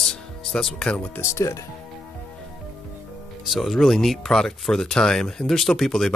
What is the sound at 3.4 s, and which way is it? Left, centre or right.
Speech, centre.